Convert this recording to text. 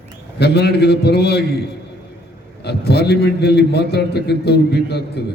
ಕರ್ನಾಟಕದ ಪರವಾಗಿ ಆ ಪಾರ್ಲಿಮೆಂಟ್ನಲ್ಲಿ ಮಾತಾಡ್ತಕ್ಕಂಥವ್ರು ಬೇಕಾಗ್ತದೆ.